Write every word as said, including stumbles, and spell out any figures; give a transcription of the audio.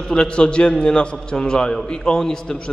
Które codziennie nas obciążają i oni z tym.